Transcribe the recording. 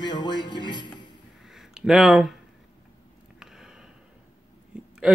Now,